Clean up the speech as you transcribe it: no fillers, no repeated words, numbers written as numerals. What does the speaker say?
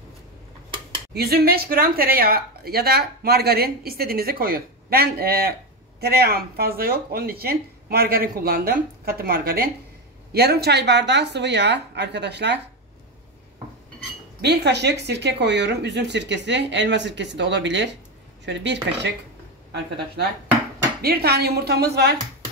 125 gram tereyağı ya da margarin, istediğinizi koyun. Ben tereyağım fazla yok, onun için margarin kullandım. Katı margarin. Yarım çay bardağı sıvı yağ arkadaşlar. Bir kaşık sirke koyuyorum. Üzüm sirkesi, elma sirkesi de olabilir. Şöyle bir kaşık arkadaşlar. Bir tane yumurtamız var.